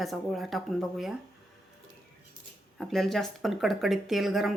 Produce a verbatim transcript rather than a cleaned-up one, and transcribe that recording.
त्याचा गोळा टाकून बघूया. आपल्याला जास्त पण कडकडीत तेल गरम.